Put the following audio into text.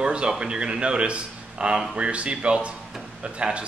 Doors open, you're going to notice where your seatbelt attaches.